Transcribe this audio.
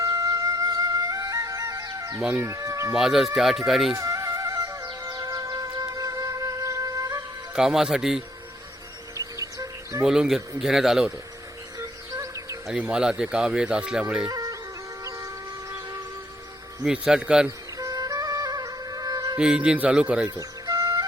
मग माझंच त्या ठिकाणी कामासाठी बोलवून घेण्यात आलं होतं आणि मला ते काम येत असल्यामुळे मी चटकन ते इंजिन चालू करायचो.